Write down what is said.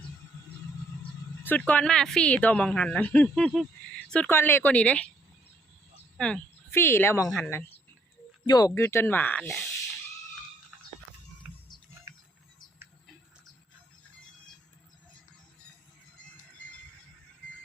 สุดก่อนมาฟรีตัวมองหันนั่น สุดก่อนเล็กกว่านี้เด้ ฟรีแล้วมองหันนั่น โยกอยู่จนหวานเนี่ย